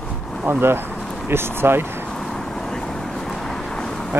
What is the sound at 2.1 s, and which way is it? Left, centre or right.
Vehicle, centre.